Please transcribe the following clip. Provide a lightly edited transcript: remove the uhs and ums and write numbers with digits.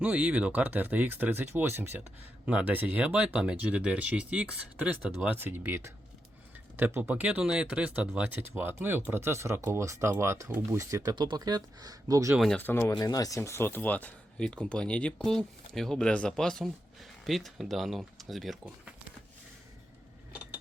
Ну і відеокарта RTX 3080 на 10 ГБ, пам'ять GDDR6X 320 біт. Теплопакет у неї 320 Вт. Ну і у процесора коло 100 Вт. У бусті теплопакет. Блок живлення встановлений на 700 Вт від компанії Deepcool. Його буде з запасом під дану збірку.